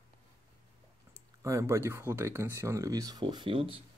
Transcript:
By default I can see only these four fields.